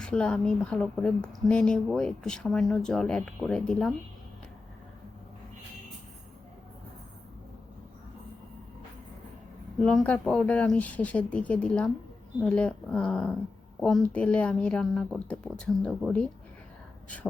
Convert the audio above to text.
মশলা আমি ভালো করে ভুনে নেব। একটু সামান্য জল অ্যাড করে দিলাম। লঙ্কার পাউডার আমি শেষের দিকে দিলাম, নইলে কম তেলে আমি রান্না করতে পছন্দ করি।